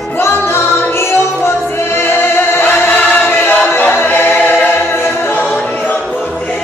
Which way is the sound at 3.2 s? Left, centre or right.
Left.